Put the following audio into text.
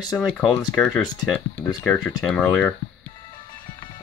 Accidentally called this character Tim earlier?